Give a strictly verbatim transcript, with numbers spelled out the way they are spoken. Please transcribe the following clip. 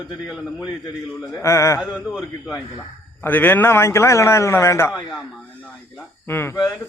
செடிகள், அந்த மூலிகை செடிகள் உள்ளது. ஆ, ஆ. அது வந்து ஒரு கிட் வாங்கிக்கலாம். அது வேணும்னா வாங்கிக்கலாம், இல்லைனா இல்லைனா வேண்டாம். வாங்கி- ஆமா, வேணா வாங்கிக்கலாம். ம். இப்போ வந்து.